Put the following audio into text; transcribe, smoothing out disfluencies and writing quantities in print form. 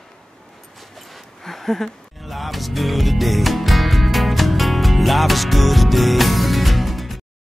Life is good today. Life is good today.